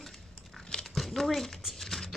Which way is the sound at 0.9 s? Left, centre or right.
Centre.